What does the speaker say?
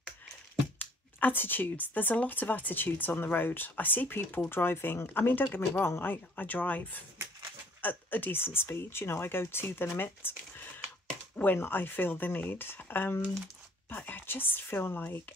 Attitudes. There's a lot of attitudes on the road. I see people driving. I mean, don't get me wrong. I drive at a decent speed. You know, I go to the limit when I feel the need. But I just feel like